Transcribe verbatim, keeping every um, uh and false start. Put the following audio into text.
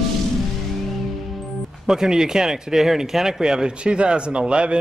Welcome to Youkanic. Today here in Youkanic we have a two thousand eleven.